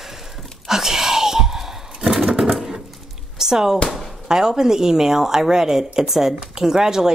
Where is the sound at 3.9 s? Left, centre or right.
Centre.